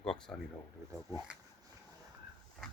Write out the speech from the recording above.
북악산이라고 그러기도 하고.